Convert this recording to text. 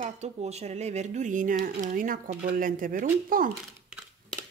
Fatto cuocere le verdurine in acqua bollente per un po'.